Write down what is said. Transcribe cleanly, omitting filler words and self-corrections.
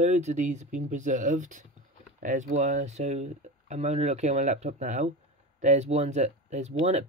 Loads of these have been preserved. There's one, so I'm only looking on my laptop now. There's one at.